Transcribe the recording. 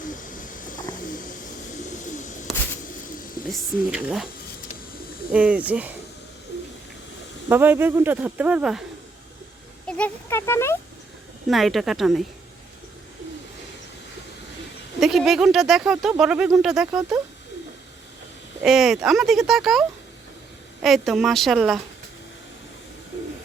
বিসমিল্লাহ। এই যে বাবা, এই বেগুনটা ধরতে পারবা? এটা কাটা নাই? না, এটা কাটা নেই। দেখি বেগুনটা দেখাও তো, বড় বেগুনটা দেখাও তো। এই আমার দিকে তাকাও। এই তো মাশাল্লাহ।